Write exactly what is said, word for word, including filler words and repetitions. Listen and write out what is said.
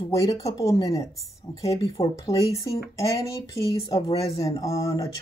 Wait a couple of minutes, okay, before placing any piece of resin on a